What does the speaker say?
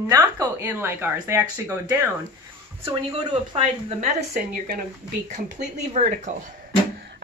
Not go in like ours, they actually go down. So when you go to apply the medicine, you're going to be completely vertical.